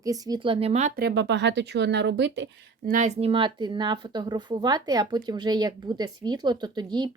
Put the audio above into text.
Поки світла нема, треба багато чого наробити, назнімати, нафотографувати, а потім вже як буде світло, то тоді.